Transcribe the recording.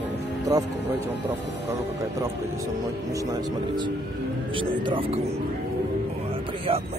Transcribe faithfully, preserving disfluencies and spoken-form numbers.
Травку, давайте вам травку покажу, какая травка здесь, он мучная, смотрите. Мучная травка. Ой, приятно.